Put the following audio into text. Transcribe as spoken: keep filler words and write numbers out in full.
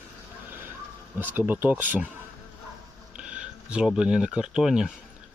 З кабатоксу. Зроблені на картоні.